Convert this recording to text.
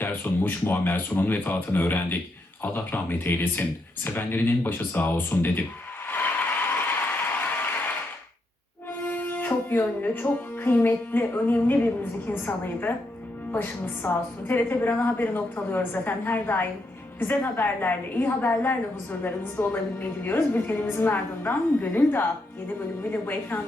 Sunmuş Muammer Sun'un vefatını öğrendik. Allah rahmet eylesin. Sevenlerinin başı sağ olsun dedi. Çok yönlü, çok kıymetli, önemli bir müzik insanıydı. Başımız sağ olsun. TRT1 Ana Haber'i noktalıyoruz efendim. Her daim güzel haberlerle, iyi haberlerle huzurlarınızda olabilmeyi diliyoruz. Bültenimizin ardından Gönül Dağı yeni bölümüyle bu ekran.